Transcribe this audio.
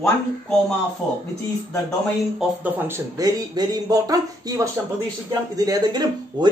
1, 4, which is the domain of the function. Very very important. ഈ വർഷം പ്രതീക്ഷിക്കാം ഇതിലേതെങ്കിലും ഒരു.